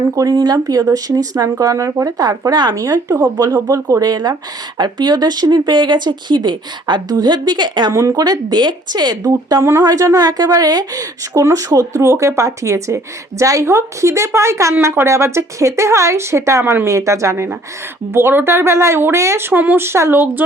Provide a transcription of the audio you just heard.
করে নিলাম প্রিয়দর্শিনী স্নান করানোর পরে, তারপরে আমিও একটু হব্বল হব্বল করে এলাম। আর প্রিয়দর্শিনীর পেয়ে গেছে খিদে, আর দুধের দিকে এমন করে দেখছে, দুধটা মনে হয় যেন একেবারে কোনো শত্রু ওকে পাঠিয়েছে। যাই হোক, খিদে পায় কান্না করে, আবার যে খেতে হয় সেটা আমার মেয়েটা জানে না। বড়টার বেলায় ওরে সমস্যা, লোকজন।